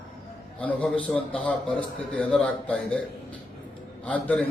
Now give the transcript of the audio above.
ಅನುಭವಿಸುವಂತಹ ಪರಿಸ್ಥಿತಿ ಎದುರಾಗ್ತಾ ಇದೆ. ಆದ್ದರಿಂದ.